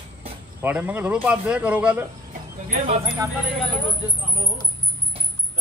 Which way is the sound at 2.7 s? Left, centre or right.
Right.